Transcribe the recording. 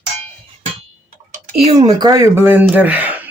І вмикаю блендер.